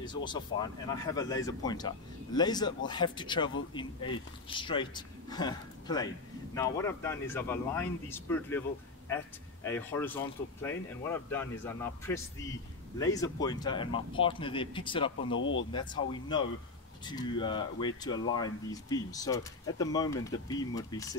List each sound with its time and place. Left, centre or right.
0.0 s speech: centre
9.7 s speech: centre
15.2 s speech: left
15.7 s speech: centre